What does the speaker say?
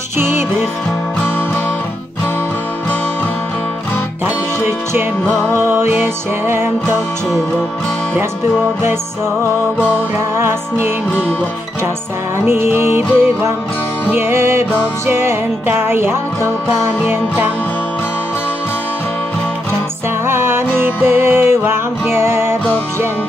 Właściwych. Tak życie moje się toczyło, raz było wesoło, raz niemiło. Czasami byłam w niebo wzięta, ja to pamiętam. Czasami byłam w niebo wzięta.